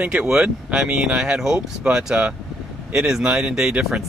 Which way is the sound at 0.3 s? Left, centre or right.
Centre.